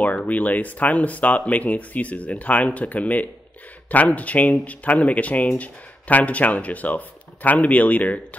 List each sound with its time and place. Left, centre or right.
0.0 s speech: left